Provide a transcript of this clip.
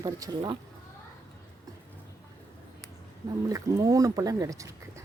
பறிச்சிடலாம். நம்மளுக்கு 3 பழம் கிடச்சிருக்கு.